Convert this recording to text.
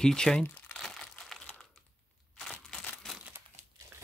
keychain.